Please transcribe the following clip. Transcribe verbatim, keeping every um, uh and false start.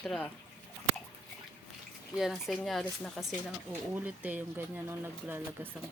Tra. Yan ang senyales na kasi nang uulit eh, yung ganyan nung naglalagas ang.